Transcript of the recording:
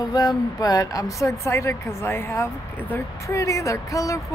Them, but I'm so excited because they're pretty, they're colorful.